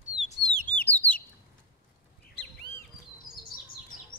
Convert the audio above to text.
(no speech)